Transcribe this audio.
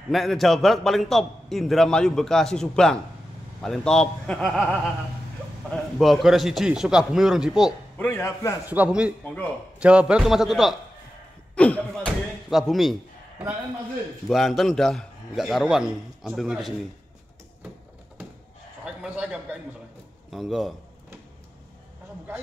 Nek Jawa Barat paling top Indramayu, Bekasi, Subang. Paling top. Bogor siji, Sukabumi urung jipuk. Urung ya, blas. Sukabumi. Monggo. Jawa Barat cuma satu tok. Sukabumi. Banten udah nggak karuan ambil di sini. Soalnya kemarin saya nggak bukain masalahnya. Monggo. Masa bukain?